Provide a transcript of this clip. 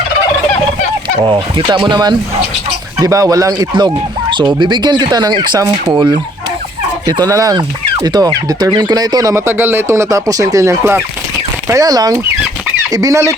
Oh, kita mo naman. 'Di ba? Walang itlog. So, bibigyan kita ng example. Ito na lang. Ito, determine ko na ito na matagal na itong natapos ng kanyang clock. Kaya lang, ibinalik.